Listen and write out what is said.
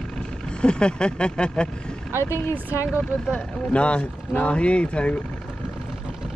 I think he's tangled with the. Nah, he ain't tangled.